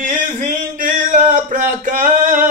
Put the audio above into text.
E vim de lá pra cá.